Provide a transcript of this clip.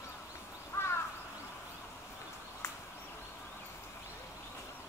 (no speech)